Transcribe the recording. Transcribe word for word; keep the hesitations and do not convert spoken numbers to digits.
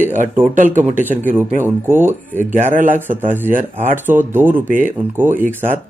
Total commutation के रूप में उनको ग्यारह लाख सतासी हजार आठ सौ दो रुपये उनको एक साथ।